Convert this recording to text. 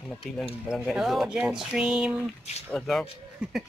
Natilan Barangay Hello, Genstream. What's up?